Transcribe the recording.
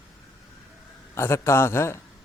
அதற்காக.